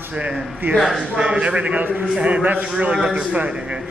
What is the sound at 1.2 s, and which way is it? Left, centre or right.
A man's voice, right.